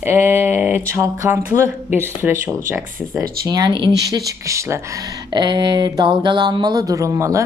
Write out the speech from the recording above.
Çalkantılı bir süreç olacak sizler için. Yani inişli çıkışlı, dalgalanmalı durulmalı.